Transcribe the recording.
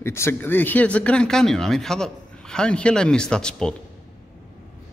Here it's the Grand Canyon. I mean, how in hell I missed that spot?